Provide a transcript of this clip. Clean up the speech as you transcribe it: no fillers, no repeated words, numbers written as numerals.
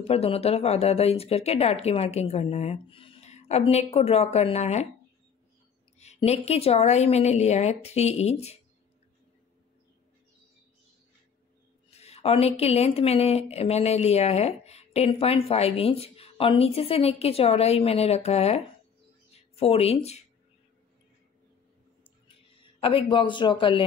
ऊपर दोनों तरफ आधा आधा इंच करके डार्ट की मार्किंग करना है। अब नेक को ड्रॉ करना है। नेक की चौड़ाई मैंने लिया है 3 इंच और नेक की लेंथ मैंने लिया है 10.5 इंच और नीचे से नेक की चौड़ाई मैंने रखा है 4 इंच। अब एक बॉक्स ड्रॉ कर लेना।